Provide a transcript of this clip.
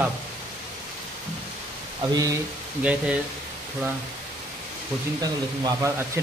अभी गए थे थोड़ा कोचिंग तक, लेकिन वापस अच्छे।